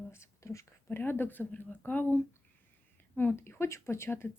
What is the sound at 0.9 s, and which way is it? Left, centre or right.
Speech, left.